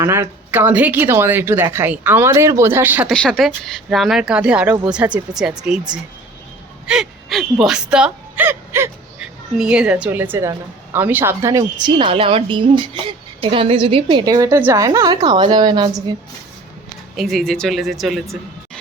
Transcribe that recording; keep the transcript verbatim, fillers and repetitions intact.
রানার কাঁধে কি তোমাদের একটু দেখাই। আমাদের বোঝার সাথে সাথে রানার কাঁধে আরো বোঝা চেপেছে আজকে। এই যে বস্তা নিয়ে যা চলেছে রানা। আমি সাবধানে উঠছি, নাহলে আমার ডিম এখানে যদি পেটে পেটে যায় না, আর খাওয়া যাবে না আজকে। এই যে এই যে চলেছে চলেছে।